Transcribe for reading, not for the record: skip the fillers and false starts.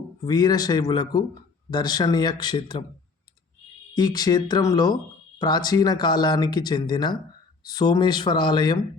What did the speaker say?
వీరశైవులకు దర్శనీయ క్షేత్రం. ఈ క్షేత్రంలో ప్రాచీన కాలానికి చెందిన సోమేశ్వరాలయం.